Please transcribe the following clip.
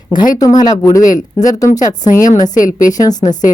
घाई तुम्हाला बुडवेल जर तुमच्यात संयम नसेल, पेशन्स नसेल.